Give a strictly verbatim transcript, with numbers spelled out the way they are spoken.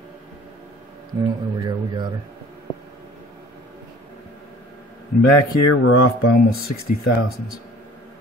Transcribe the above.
Well, there we go, we got her. And back here, we're off by almost sixty thousandths.